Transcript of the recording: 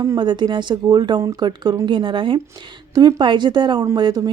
मदतीने असं गोल round cut करून घेणार आहे. तुम्ही पाहिजे त्या राऊंडमध्ये तुम्ही.